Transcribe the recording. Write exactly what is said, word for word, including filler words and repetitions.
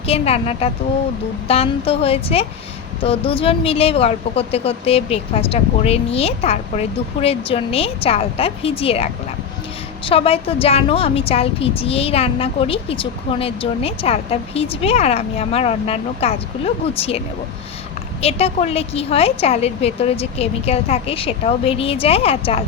Chicken রান্নাটা তো দুর্দান্ত হয়েছে। তো দুজন মিলে গল্প করতে করতে ব্রেকফাস্টটা করে নিয়ে তারপরে দুপুরের জন্যে চালটা ভিজিয়ে রাখলাম। সবাই তো জানো আমি চাল ভিজিয়েই রান্না করি। কিছুক্ষণের জন্যে চালটা ভিজবে আর আমি আমার অন্যান্য কাজগুলো গুছিয়ে নেব। এটা করলে কি হয়, চালের ভেতরে যে কেমিক্যাল থাকে সেটাও বেরিয়ে যায় আর চাল।